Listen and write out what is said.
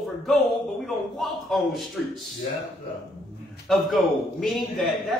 Gold, but we're going to walk on the streets of gold, meaning that.